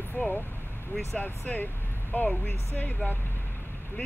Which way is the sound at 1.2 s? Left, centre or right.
Left.